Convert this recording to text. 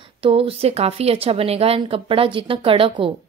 तो उससे काफ़ी अच्छा बनेगा। एंड कपड़ा जितना कड़क हो।